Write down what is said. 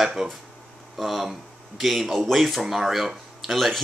Type of game away from Mario and let